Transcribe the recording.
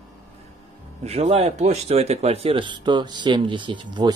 Жилая площадь у этой квартиры 178.